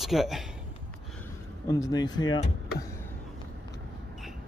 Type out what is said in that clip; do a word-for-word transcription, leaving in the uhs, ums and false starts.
Let's get underneath here.